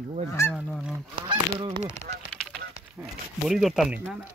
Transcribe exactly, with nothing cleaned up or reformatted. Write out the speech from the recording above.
আনো আনো আনো। বড়ি ধরতাম নি। না না।